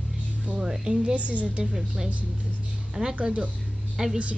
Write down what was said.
And this is a different place. I'm not going to do every single.